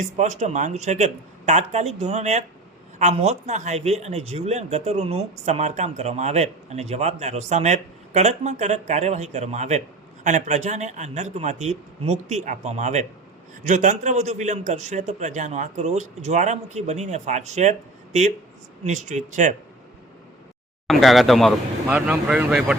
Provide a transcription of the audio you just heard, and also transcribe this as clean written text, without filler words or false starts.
સ્પષ્ટ માંગ છે કે તાત્કાલિક ધોરણે આ મોતના હાઈવે અને જીવલેણ ગટરોનું સમારકામ કરવામાં આવે અને જવાબદારો સામે કડકમાં કડક કાર્યવાહી કરવામાં આવે અને પ્રજાને આ નર્કમાંથી મુક્તિ આપવામાં આવે. જો તંત્ર વધુ વિલંબ કરશે તો પ્રજાનો આક્રોશ જ્વાળામુખી બનીને ફાટશે તે નિશ્ચિત છે. નામ કાકા તમારું? મારું નામ પ્રવીણભાઈ પટેલ.